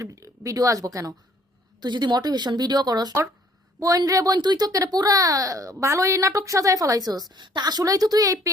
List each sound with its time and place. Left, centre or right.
0.0 s speech: right
1.8 s a woman's voice: right
3.8 s speech: right
4.4 s speech: right